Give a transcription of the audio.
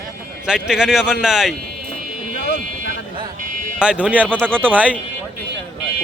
চারটেখানি ব্যাপার নাই ভাই। ধনিয়ার পাতা কত ভাই?